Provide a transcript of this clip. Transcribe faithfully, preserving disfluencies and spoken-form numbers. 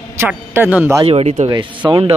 ಚಟ್ ಅಂತ ಒಂದು ಬಾಜಿ ಹೊಡಿತು guys, sound.